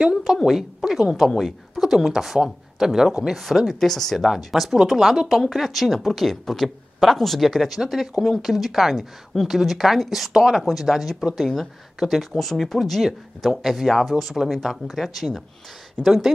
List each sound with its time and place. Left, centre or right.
0.0 s speech: centre
1.8 s a woman's voice: centre
5.3 s speech: centre
10.3 s speech: centre
10.6 s speech: centre
16.0 s speech: centre